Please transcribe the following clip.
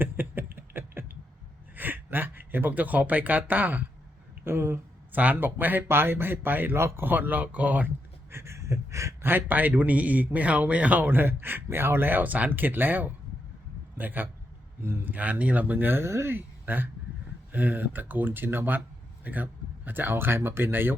นะเห็นบอกจะขอไปกาตาร์ เออศาลบอกไม่ให้ไปไม่ให้ไปรอก่อนรอก่อน ให้ไปดูหนีอีกไม่เอาไม่เอานะไม่เอาแล้วศาลเข็ดแล้ว นะครับ งานนี้เรามึงเอ้ยนะ เออตระกูลชินวัตรนะครับอาจจะเอาใครมาเป็นนายก